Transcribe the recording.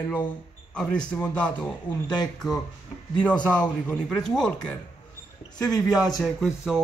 Lo avreste montato un deck dinosauri con i Planeswalker. Se vi piace questo